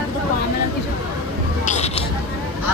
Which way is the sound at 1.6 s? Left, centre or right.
Left.